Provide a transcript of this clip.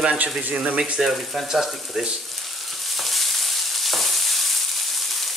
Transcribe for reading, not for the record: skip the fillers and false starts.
Anchovies in the mix there will be fantastic for this.